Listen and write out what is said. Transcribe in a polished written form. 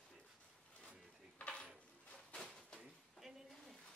Yes, I'm going to take good care of you. Okay? And then.